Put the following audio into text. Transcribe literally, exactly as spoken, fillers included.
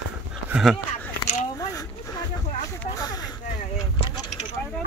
앞에 저 멀리 맞아, 그 앞에 빨간 하나 있어요. 예. 빨간.